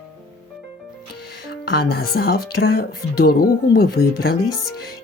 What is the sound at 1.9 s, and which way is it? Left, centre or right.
Speech, left.